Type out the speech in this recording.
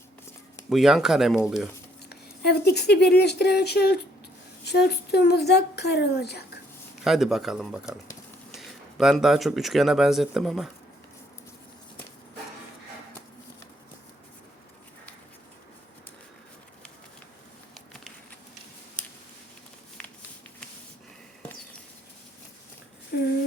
Bu yan kare mi oluyor? Evet, ikisi birleştiren şöyle tuttuğumuzda kare olacak. Hadi bakalım bakalım. Ben daha çok üçgene benzettim ama.